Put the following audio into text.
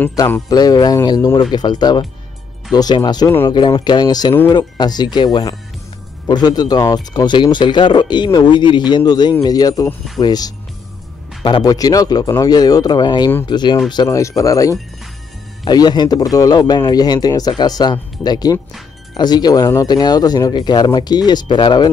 Tan plebe, vean el número que faltaba, 12 más 1, no queríamos quedar en ese número, así que bueno, por suerte nos conseguimos el carro y me voy dirigiendo de inmediato pues para Pochinok, loco, no había de otra. Vean ahí, inclusive empezaron a disparar ahí. Había gente por todos lados, vean, había gente en esta casa de aquí. Así que bueno, no tenía de otra sino que quedarme aquí y esperar a ver.